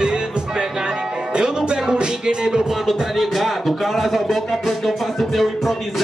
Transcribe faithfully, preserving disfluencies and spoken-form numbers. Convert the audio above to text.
Não pega ninguém. Eu não pego ninguém, nem meu mano, tá ligado? Cala sua boca porque eu faço meu improvisado.